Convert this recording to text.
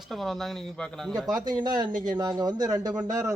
Customer வந்தாங்க, நீங்கள் பார்க்கலாம். இங்கே பார்த்தீங்கன்னா இன்னைக்கு நாங்கள் வந்து 2 மணி நேரம்.